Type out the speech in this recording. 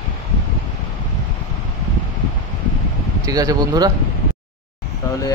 ঠিক আছে বন্ধুরা, তাহলে।